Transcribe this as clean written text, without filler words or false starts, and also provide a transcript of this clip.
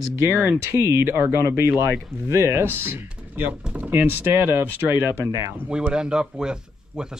Guaranteed are going to be like this. Yep. Instead of straight up and down. We would end up with a